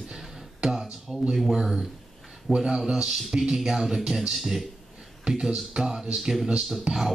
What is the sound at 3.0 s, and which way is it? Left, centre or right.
Speech, centre.